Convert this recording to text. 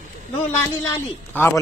लो लाली लाली। हाँ।